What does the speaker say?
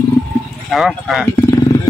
Oh.